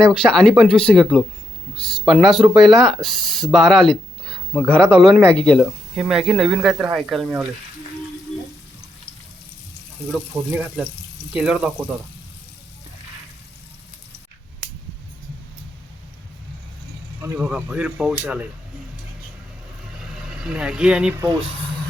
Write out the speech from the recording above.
पेक्षा आणि 25 घेतलो. 50 रुपयाला 12 आलीत. मग घरात आलो आणि मॅगी केलं. हे मॅगी नवीन काय तर ऐकायला मिळालं. इकडं फोडणी घातल्यात, केल्यावर दाखवतो आता. आणि बघा, बाहेर पाऊस आलाय. मॅगी आणि पाऊस.